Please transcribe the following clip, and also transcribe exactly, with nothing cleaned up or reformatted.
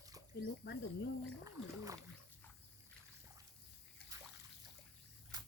ไปลุกบ้านดงโย่บ่มื้ออื่น.